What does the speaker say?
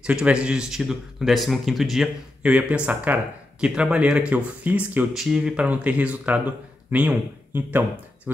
Se eu tivesse desistido no 15º dia, eu ia pensar, cara, que trabalheira que eu fiz, que eu tive para não ter resultado nenhum. Então, se